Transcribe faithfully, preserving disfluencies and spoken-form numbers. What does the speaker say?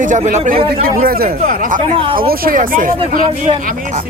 যাবেন, আপনি ওদিক দিয়ে ঘুরে যান। অবশ্যই আছে। আমি।